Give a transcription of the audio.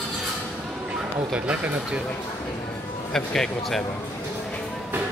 Altijd lekker natuurlijk. Even kijken wat ze hebben.